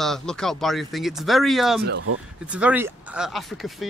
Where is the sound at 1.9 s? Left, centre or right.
Right.